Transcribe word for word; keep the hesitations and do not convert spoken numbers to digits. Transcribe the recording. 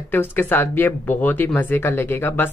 उसके साथ भी ये बहुत ही मज़े का लगेगा। बस।